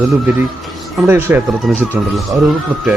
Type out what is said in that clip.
അതിലുപരി നമ്മുടെ ഈ ക്ഷേത്രത്തിന് ചുറ്റുമുണ്ടല്ലോ അതൊരു പ്രത്യേക.